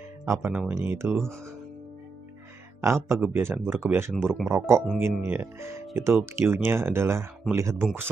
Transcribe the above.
Apa namanya itu? Apa kebiasaan buruk? Kebiasaan buruk merokok mungkin ya. Itu cue-nya adalah melihat bungkus.